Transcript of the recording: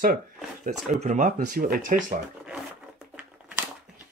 So let's open them up and see what they taste like.